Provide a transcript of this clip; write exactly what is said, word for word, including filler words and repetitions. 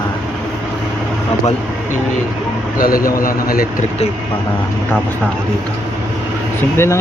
Babal, ilalagyan ko lang ng electric tape para matapos na ako dito. Simple lang.